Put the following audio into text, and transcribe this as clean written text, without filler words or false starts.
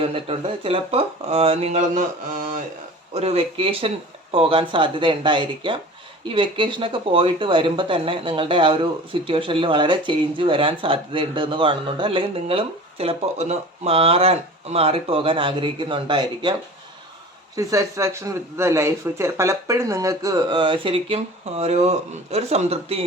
വന്നിട്ടുണ്ട്. ചിലപ്പോൾ നിങ്ങളൊന്ന് ഒരു വെക്കേഷൻ പോകാൻ സാധ്യത ഉണ്ടായിരിക്കാം. ഈ വെക്കേഷനൊക്കെ പോയിട്ട് വരുമ്പോൾ തന്നെ നിങ്ങളുടെ ആ ഒരു സിറ്റുവേഷനിൽ വളരെ ചേഞ്ച് വരാൻ സാധ്യതയുണ്ട് എന്ന് കാണുന്നുണ്ട്. അല്ലെങ്കിൽ നിങ്ങളും ചിലപ്പോൾ ഒന്ന് മാറിപ്പോകാൻ ആഗ്രഹിക്കുന്നുണ്ടായിരിക്കാം. Dissatisfaction with the life. പലപ്പോഴും നിങ്ങൾക്ക് ശരിക്കും ഒരു സംതൃപ്തി.